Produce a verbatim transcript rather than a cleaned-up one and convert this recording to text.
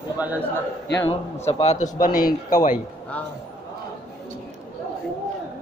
Balance na. Yan oh, sapatos ba ni Kaway? Ah.